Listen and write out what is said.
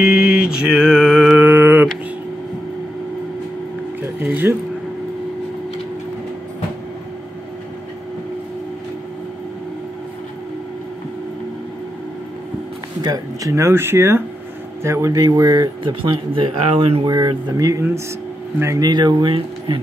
Egypt. Got Egypt. Got Genosha. That would be where the island where the mutants, Magneto went, and